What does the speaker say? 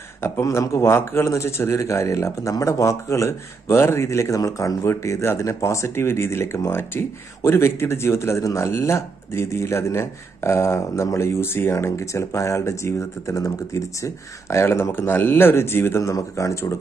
അപ്പം നമുക്ക് വാക്കുകൾ എന്ന് വെച്ചാൽ ചെറിയൊരു കാര്യമല്ല. അപ്പം നമ്മുടെ വാക്കുകൾ വേറെ രീതിയിലേക്ക് നമ്മൾ കൺവേർട്ട് ചെയ്ത് അതിനെ പോസിറ്റീവ് രീതിയിലേക്ക് മാറ്റി ഒരു വ്യക്തിയുടെ ജീവിതത്തിൽ അതിനെ നല്ല രീതിയിൽ അതിനെ നമ്മൾ യൂസ് ചെയ്യുകയാണെങ്കിൽ ചിലപ്പോൾ അയാളുടെ ജീവിതത്തെ തന്നെ നമുക്ക് തിരിച്ച് അയാളെ നമുക്ക് നല്ലൊരു ജീവിതം നമുക്ക് കാണിച്ചു കൊടുക്കാം.